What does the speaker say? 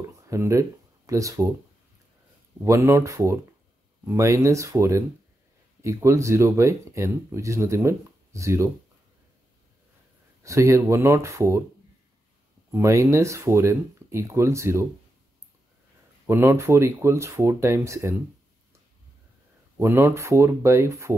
100 plus 4, 104 minus 4n equals 0 by n, which is nothing but 0. So here 104 minus 4n equals 0. 104 equals 4 times n. 104 by 4.